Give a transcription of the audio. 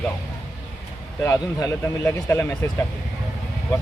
तर अजून झालं तर मी लगेच त्याला मेसेज टाकतो.